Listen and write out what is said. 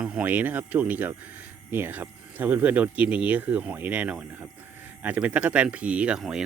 หอยนะครับ ช่วงนี้กับ เนี่ยครับ ถ้าเพื่อนๆโดนกินอย่างนี้ก็คือหอยแน่นอนนะครับ อาจจะเป็นตั๊กแตนผีกับหอย